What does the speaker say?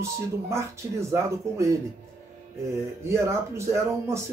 Sido martirizado com ele. Hierápolis era uma